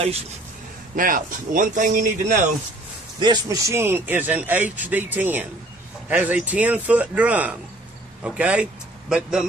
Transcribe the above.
Now, one thing you need to know, this machine is an HD10, has a 10-foot drum, okay? But the